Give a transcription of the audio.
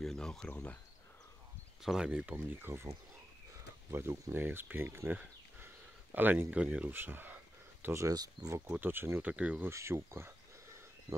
Na ochronę, co najmniej pomnikową. Według mnie jest piękny, ale nikt go nie rusza. To, że jest wokół otoczeniu takiego kościółka. No.